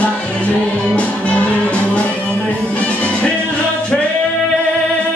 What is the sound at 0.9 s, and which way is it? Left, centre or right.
Music, left.